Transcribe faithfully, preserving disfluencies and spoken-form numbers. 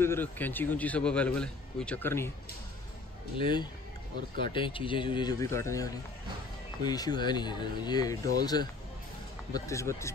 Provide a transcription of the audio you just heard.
इधर कैंची कुंची सब अवेलेबल है, कोई चक्कर नहीं है। लें और काटें चीज़ें चूज़ें जो भी काटने वाली, कोई इशू है नहीं। ये डॉल्स है बत्तीस बत्तीस।